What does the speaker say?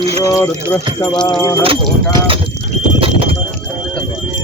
ರುದ್ರಶ್ರವಾಃ.